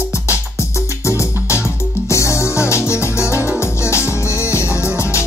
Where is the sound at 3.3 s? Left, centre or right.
Right.